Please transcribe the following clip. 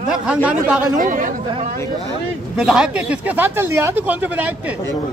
मैं खानदानी पागल हूँ। विधायक के किसके साथ चल दिया तू? कौन से विधायक के?